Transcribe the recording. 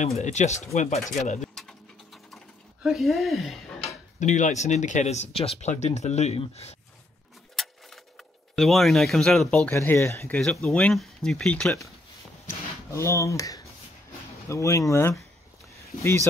With it. It just went back together. Okay. The new lights and indicators just plugged into the loom. The wiring now comes out of the bulkhead here. It goes up the wing, new P-clip along the wing there. These